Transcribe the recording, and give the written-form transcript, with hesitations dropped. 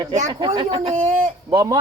อย่าคุยอยู่นี่ บ่ม